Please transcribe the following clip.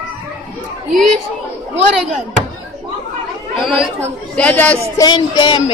Use water gun. That does 10 damage.